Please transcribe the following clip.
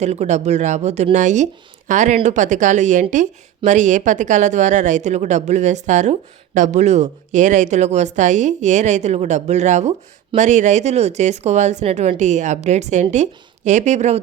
రైతులకు డబ్బులు రాబోతున్నాయి. ఆ రెండు పథకాలు ఏంటి? మరి ఏ పథకాల ద్వారా రైతులకు డబ్బులు వేస్తారు? డబ్బులు ఏ రైతులకు వస్తాయి? ఏ రైతులకు డబ్బులు రావు? మరి రైతులు చేసుకోవాల్సినటువంటి అప్డేట్స్ ఏంటి? ఏపీ ప్రభుత్వం.